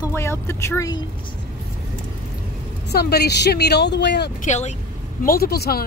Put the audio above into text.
The way up the tree. Somebody shimmied all the way up, Kelly. Multiple times.